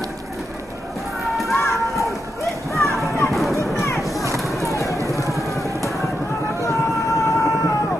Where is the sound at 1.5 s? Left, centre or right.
Left.